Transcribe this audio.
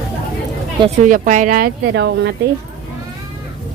อย่าชูอย่าไปได้แต่ดองนะติ